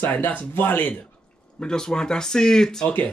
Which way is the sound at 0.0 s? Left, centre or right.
Left.